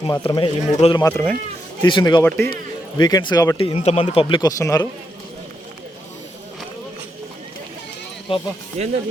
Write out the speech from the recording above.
మాత్రమే, ఈ 3 రోజులు మాత్రమే తీసింది కాబట్టి, వీకెండ్స్ కాబట్టి ఇంతమంది పబ్లిక్ వస్తున్నారు.